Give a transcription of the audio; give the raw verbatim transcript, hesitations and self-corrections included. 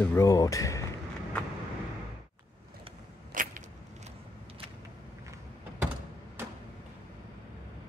The road.